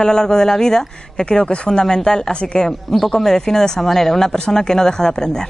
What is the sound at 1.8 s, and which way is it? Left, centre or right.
A woman's voice, left.